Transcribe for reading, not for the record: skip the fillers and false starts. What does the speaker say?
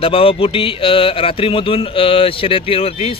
दबावापोटी रात्रीमधून शर्यतीवरती.